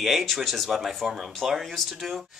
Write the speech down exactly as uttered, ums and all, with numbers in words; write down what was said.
H, which is what my former employer used to do.